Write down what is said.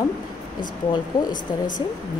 हम इस बॉल को इस तरह से।